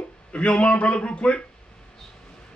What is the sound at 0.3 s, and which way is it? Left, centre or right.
A man's voice, left.